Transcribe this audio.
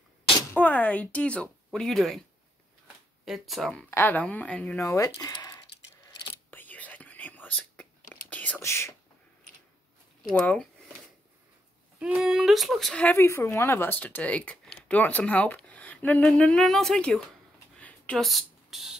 Oi, Diesel, what are you doing? It's, Adam, and you know it. But you said your name was Diesel. Shh. Well, this looks heavy for one of us to take. Do you want some help? No, no, no, no, no, thank you. Just